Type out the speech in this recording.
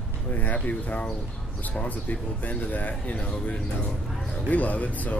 Really happy with how responsive people have been to that. You know, we didn't know. We love it, so.